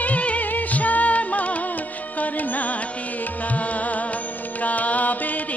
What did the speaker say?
Shyama Karnataka Kaveri.